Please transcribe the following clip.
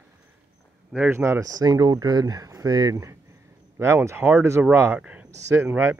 There's not a single good fig. That one's hard as a rock, sitting right.